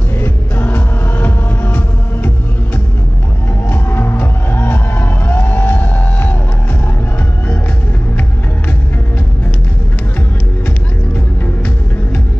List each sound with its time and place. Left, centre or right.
0.2 s music: left
3.6 s music: left